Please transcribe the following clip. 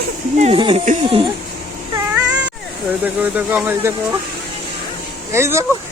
এই দেখো, এই দেখো, আমরা এই দেখো, এই দেখো।